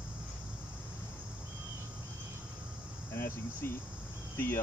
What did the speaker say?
And as you can see, the